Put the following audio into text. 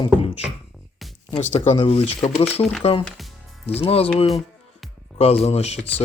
Ключ. Ось така невеличка брошурка з назвою. Вказано, що це